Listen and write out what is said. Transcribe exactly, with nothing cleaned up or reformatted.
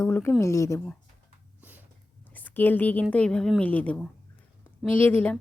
ওগুলোকে মিলিয়ে দেব। স্কেল দিয়ে কিন্তু এইভাবে মিলিয়ে দেব। মিলিয়ে দিলাম।